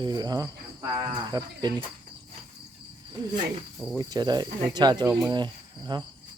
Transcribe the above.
เอา น้ำปลา ครับเป็น ไหน โอ้ย จะได้รสชาติจะออกมาไง เอา